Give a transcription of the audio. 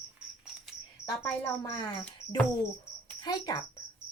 ต่อไปเรามาดูให้กับ